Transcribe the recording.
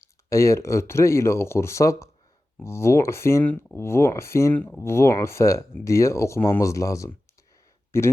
Eğer ötre ile okursak zu'fin, zu'fin, zu'fe diye okumamız lazım.